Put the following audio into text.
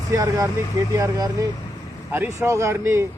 కేసీఆర్ గారిని, కేటీఆర్ గారిని, హరీష్ రావు గారిని.